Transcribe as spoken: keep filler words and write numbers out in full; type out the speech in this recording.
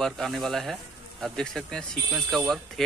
Work आने वाला है। आप देख सकते हैं सीक्वेंस का वर्क।